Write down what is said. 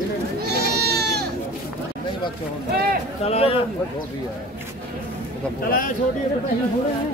नहीं बच्चों चला छोटी है।